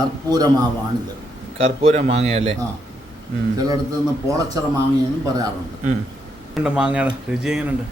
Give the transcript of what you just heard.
കർപ്പൂരമാവാണിത്. കർപ്പൂരം മാങ്ങയല്ലേ? ആ, ചിലയിടത്ത് നിന്ന് പോളച്ചിറ മാങ്ങയെന്നും പറയാറുണ്ട്. മാങ്ങയുടെ രുചി എങ്ങനെയുണ്ട്?